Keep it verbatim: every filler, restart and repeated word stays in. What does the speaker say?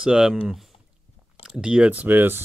um, deals with.